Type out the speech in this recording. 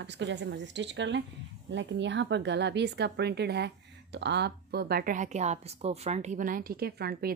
आप इसको जैसे मर्जी स्टिच कर लें, लेकिन यहाँ पर गला भी इसका प्रिंटेड है, तो आप बेटर है कि आप इसको फ्रंट ही बनाएं, ठीक है। फ्रंट पे।